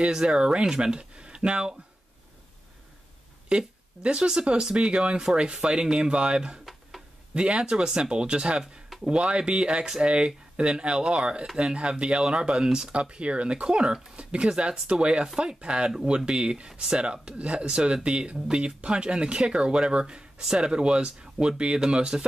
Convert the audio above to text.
Is their arrangement. Now, if this was supposed to be going for a fighting game vibe, the answer was simple. Just have Y, B, X, A, and then L, R, and have the L and R buttons up here in the corner, because that's the way a fight pad would be set up, so that the punch and the kick, or whatever setup it was, would be the most effective.